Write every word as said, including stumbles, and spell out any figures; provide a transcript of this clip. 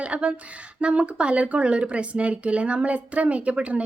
അപ്പം നമുക്ക് പലർക്കും ഉള്ളൊരു പ്രശ്നമായിരിക്കുമല്ലേ, നമ്മൾ എത്ര മേക്കപ്പ് ഇട്ടിട്ടുണ്ടെങ്കിലും.